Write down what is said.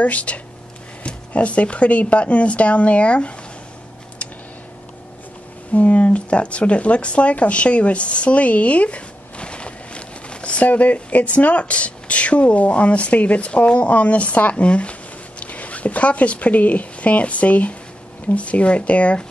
First, has the pretty buttons down there. And that's what it looks like. I'll show you a sleeve. So there, it's not tulle on the sleeve, it's all on the satin. The cuff is pretty fancy. You can see right there.